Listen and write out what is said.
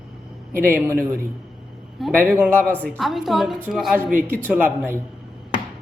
এটাই আমি মনে করি। ভাইবে কোনো লাভ আছে? কোনো আমি তো অনেক কিছু আসবে? কিচ্ছু লাভ নাই।